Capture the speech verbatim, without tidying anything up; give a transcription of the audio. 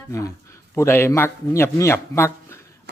อืมผู้ใดมักเงียบเงียบๆมัก